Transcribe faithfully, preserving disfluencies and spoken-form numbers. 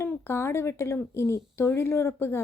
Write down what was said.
കാടുവെട്ടലും ഇനി തൊഴിലുറപ്പുകാർ.